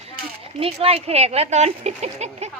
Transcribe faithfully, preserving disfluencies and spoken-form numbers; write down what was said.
นี่ใกล้แขกแล้วตอนนี้